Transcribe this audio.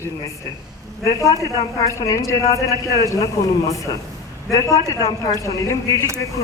Vefat eden personelin cenaze nakil aracına konulması. Vefat eden personelin birlik ve